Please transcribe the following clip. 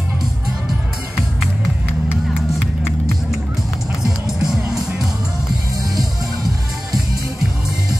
박수가 너무 작은 것 같은데요.